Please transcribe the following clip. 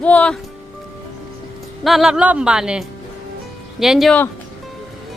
บัว นอนรับลมบานนี่ เย็นอยู่